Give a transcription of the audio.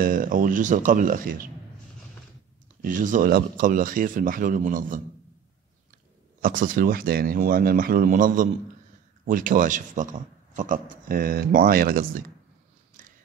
أو الجزء قبل الأخير، الجزء قبل الأخير في المحلول المنظم، أقصد في الوحدة، يعني هو عندنا المحلول المنظم والكواشف بقى فقط، المعايرة قصدي.